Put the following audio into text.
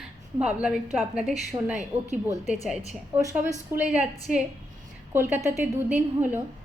ভাবলাম একটু আপনাদের শোনাই ও কি বলতে চাইছে। ও সবে স্কুলে যাচ্ছে, কলকাতাতে দুদিন হলো।